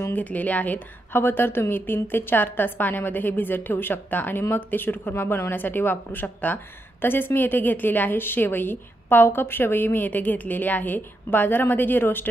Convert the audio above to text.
घेतलेले आहेत. हवं तर तुम्ही 3 ते 4 तास पाण्यामध्ये हे भिजत ठेवू शकता आणि मग ते शिरखुर्मा बनवण्यासाठी वापरू शकता. तसेच मी येथे घेतलेले आहे शेवई, पाव कप शेवई मी येथे घेतलेली आहे. बाजारामध्ये जी रोस्टेड